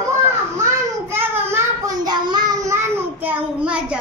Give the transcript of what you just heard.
Ma nu ke ba ma kon jang ma, ma nu ke ma ja.